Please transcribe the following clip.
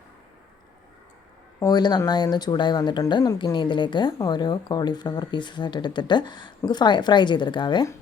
Oil നന്നായി ഒന്ന് ചൂടായി വന്നിട്ടുണ്ട്. നമുക്കിനി ഇതിലേക്ക് ഓരോ കോളിഫ്ലവർ പീസസായിട്ട് എടുത്തിട്ട് നമുക്ക് ഫ്രൈ ചെയ്തെടുക്കാവേ.